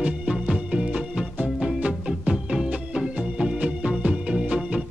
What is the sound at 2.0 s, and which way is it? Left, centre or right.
Music, centre.